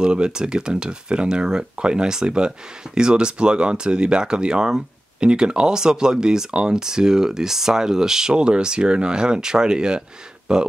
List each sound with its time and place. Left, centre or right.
0.0 s speech: centre